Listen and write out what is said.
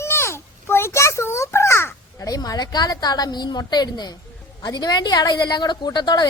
പൊളിക്കാൻ സൂപ്പറാ. എടാ, ഈ മഴക്കാലത്താടാ മീൻ മുട്ടയിടുന്നേ. അതിനു വേണ്ടിയാടാ ഇതെല്ലാം കൂടെ കൂട്ടത്തോടെ.